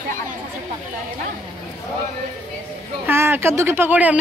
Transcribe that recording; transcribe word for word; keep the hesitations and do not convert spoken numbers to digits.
हाँ, कद्दू के पकौड़े हमने।